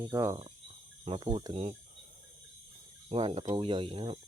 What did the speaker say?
นี่ก็ มาพูดถึง ว่านตะเภาใหญ่นะครับ